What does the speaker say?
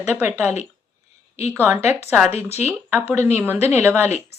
పెట్టాలి. ఈ కాంటాక్ట్ సాధించి అప్పుడు నీ ముందు నిలవాలి.